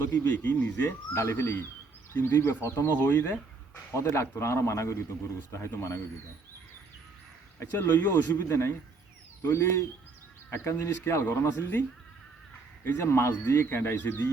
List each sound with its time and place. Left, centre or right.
0.1 s speech: left
7.6 s speech: left